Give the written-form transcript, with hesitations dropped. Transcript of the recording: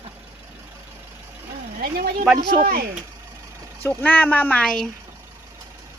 เออแล้วยังมาอยู่ วันศุกร์ ศุกร์หน้ามาใหม่